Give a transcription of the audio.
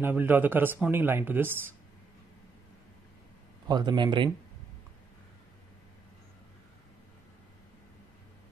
Now we'll draw the corresponding line to this for the membrane.